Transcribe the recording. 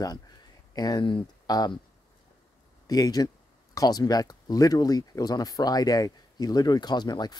Done. And the agent calls me back. Literally, it was on a Friday. He literally calls me at like